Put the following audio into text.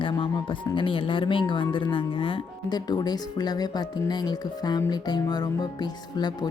மாமா பசங்கன்னு எல்லாருமே இங்கே வந்திருந்தாங்க. இந்த 2 டேஸ் ஃபுல்லாகவே பார்த்திங்கன்னா எங்களுக்கு ஃபேமிலி டைமாக ரொம்ப பீஸ்ஃபுல்லாக போச்சு.